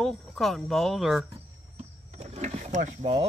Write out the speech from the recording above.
Cotton balls or flesh balls.